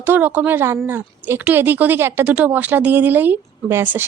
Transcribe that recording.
রকমের রান্না, একটু এদিক ওদিক একটা দুটো মশলা দিয়ে দিলেই ব্যাস।